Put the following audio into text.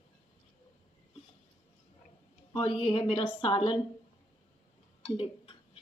और ये है मेरा सालन डिप।